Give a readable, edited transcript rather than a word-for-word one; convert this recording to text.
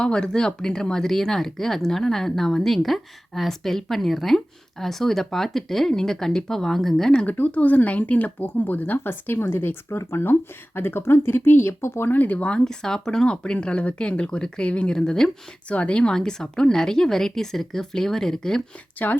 வருது அப்படின்ற மாதிரியே தான் இருக்குது. அதனால நான் வந்து இங்கே ஸ்பெல் பண்ணிடுறேன். ஸோ இதை பார்த்துட்டு நீங்கள் கண்டிப்பாக வாங்குங்க. நாங்கள் 2019 போகும்போது தான் ஃபஸ்ட் டைம் வந்து இதை எக்ஸ்ப்ளோர் பண்ணோம். அதுக்கப்புறம் திருப்பி எப்போ போனாலும் இது வாங்கி சாப்பிடணும் அப்படின்ற அளவுக்கு எங்களுக்கு ஒரு கிரேவிங் இருந்தது. ஸோ அதையும் வாங்கி சாப்பிட்டோம். நிறைய வெரைட்டிஸ் இருக்குது, ஃப்ளேவர் இருக்குது. சார்ல்ஸ்.